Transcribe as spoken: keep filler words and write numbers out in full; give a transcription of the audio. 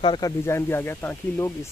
प्रकार का डिजाइन दिया गया ताकि लोग इस।